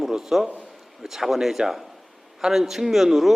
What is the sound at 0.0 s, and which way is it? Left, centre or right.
A man's voice, centre.